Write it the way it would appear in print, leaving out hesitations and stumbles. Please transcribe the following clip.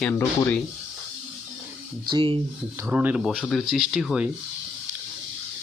কেন্দ্র করে যে ধরনের বসতির সৃষ্টি হয়।